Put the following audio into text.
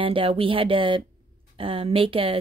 And we had to make a